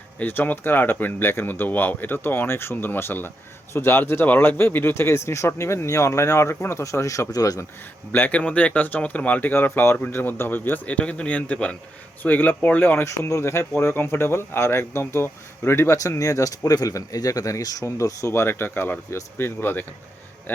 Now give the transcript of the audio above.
এই যে চমৎকার আরেকটা প্রিন্ট ব্ল্যাকের মধ্যে, ওয়াও, এটা তো অনেক সুন্দর মাশাআল্লাহ। সো যার যেটা ভালো লাগবে ভিডিও থেকে স্ক্রিনশট নেবেন, নিয়ে অনলাইনে অর্ডার করবেন অথবা সরাসরি শপে চলে আসবেন। ব্ল্যাকের মধ্যে একটা আছে চমৎকার multi colour flower প্রিন্টের মধ্যে হবে ভিউয়ার্স, এটা কিন্তু নিয়ে নিতে পারেন। সো এগুলো পরলে অনেক সুন্দর দেখায়, পরেও কমফোর্টেবল, আর একদম তো রেডি পাচ্ছেন, নিয়ে জাস্ট পরে ফেলবেন। এই যে একটা দেখেন কি সুন্দর সোবার একটা কালার ভিউয়ার্স, প্রিন্টগুলো দেখেন।